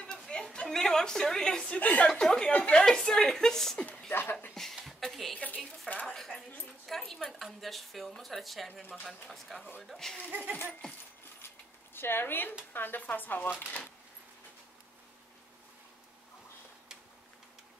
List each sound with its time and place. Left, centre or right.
0.3 s a woman's voice: centre
1.8 s speech: left
2.0 s a woman's voice: centre
2.5 s a woman's voice: left
2.8 s a woman's voice: centre
4.1 s speech: left
4.8 s a sound: centre
5.3 s a woman's voice: left
6.9 s speech: centre
9.9 s a woman's voice: centre
11.9 s speech: left